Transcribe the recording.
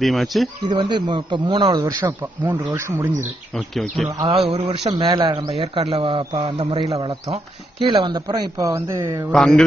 அதிகமாச்சு? இது வந்து இப்போ 3வது வருஷம், இப்போ 3 வருஷம் முடிஞ்சுது. Okay okay. அதாவது ஒரு வருஷம் மேல நம்ம ஏற்காடுல அந்த முறையில வளர்த்தோம். கீழே வந்தப்புறம் இப்போ வந்து அங்க.